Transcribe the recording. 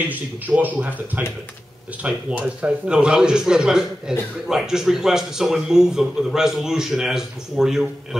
Agency, but you also have to type it as type 1. As type 1. In other words, I would just request, As written. Right, just request that someone move the resolution as before you, and